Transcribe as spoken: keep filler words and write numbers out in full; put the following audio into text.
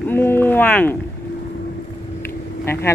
ม่วง นะคะ